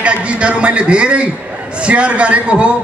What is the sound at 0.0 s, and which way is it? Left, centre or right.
A man's voice, right.